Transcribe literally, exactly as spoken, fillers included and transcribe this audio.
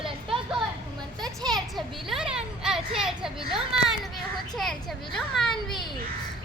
તો ગોલ ઘુમંતો છેલ છબીલો રંગ, અ, છેલ છબીલો માનવી, હું છેલ છબીલો માનવી.